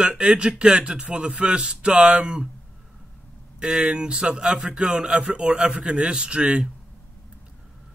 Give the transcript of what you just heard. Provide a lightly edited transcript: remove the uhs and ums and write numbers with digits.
They're educated for the first time in South Africa or African history.